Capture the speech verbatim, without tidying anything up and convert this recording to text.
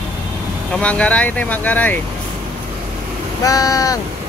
Ke Manggarai nih, Manggarai. Bang.